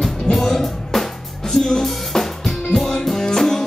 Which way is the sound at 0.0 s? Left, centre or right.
Centre.